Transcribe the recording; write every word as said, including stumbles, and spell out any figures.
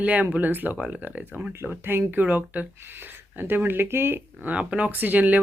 ॲम्ब्युलन्सला call करायचं. म्हटलं, thank you doctor. आणि ते म्हटले की आपण ऑक्सिजन लेवल.